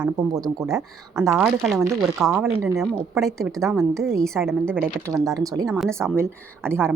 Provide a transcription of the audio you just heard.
அனுப்பும் போதும் கூட அந்த ஆடுகளை வந்து ஒரு காவலனிடம் ஒப்படைத்து விட்டு தான் வந்து ஈசாயிடமிருந்து விடைபெற்று வந்தாருன்னு சொல்லி நம்ம 1 சாமுவேல் அதிகாரம்.